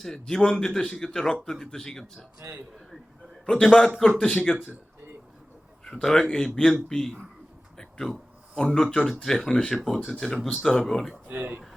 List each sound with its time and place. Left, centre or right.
0.0 s speech: centre
3.4 s a man's voice: centre
4.5 s a man's voice: left
5.9 s speech: centre
7.8 s a sound: centre
8.5 s speech: centre
11.3 s speech: right